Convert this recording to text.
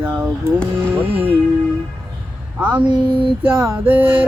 দাও ঘুম, আমি চাঁদের।